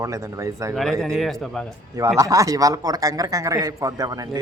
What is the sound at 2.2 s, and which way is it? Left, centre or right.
A man's voice, centre.